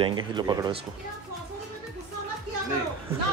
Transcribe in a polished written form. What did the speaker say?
जाएंगे। लो पकड़ो इसको।